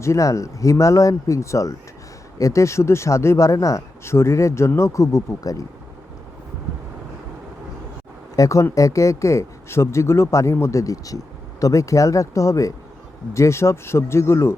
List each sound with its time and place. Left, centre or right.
0.0 s speech: left
8.4 s speech: left